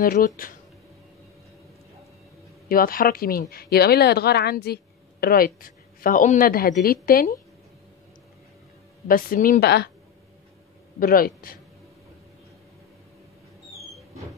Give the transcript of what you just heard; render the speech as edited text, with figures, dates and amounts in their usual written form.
ال root؟ يبقى هتحرك يمين. يبقى مين اللي هيتغير عندي؟ ال right. فهقوم نادها delete تاني، بس مين بقى؟ بال right.